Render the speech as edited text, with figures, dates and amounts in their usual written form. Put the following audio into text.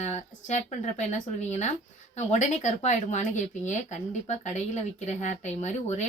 Chat பண்ணுறப்ப என்ன சொல்லுவீங்கன்னா, உடனே கருப்பாயிடுமான்னு கேட்பீங்க. கண்டிப்பாக கடையில் விற்கிற ஹேர் டை மாதிரி ஒரே